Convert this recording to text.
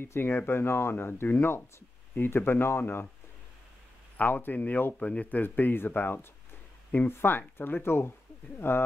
Eating a banana. Do not eat a banana out in the open if there's bees about. In fact, a little